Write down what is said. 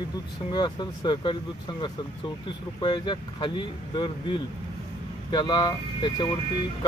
दूध संघ असेल, सहकारी दूध संघ असेल, 34 रुपयाच्या खाली दर देईल त्याला त्याच्यावरती.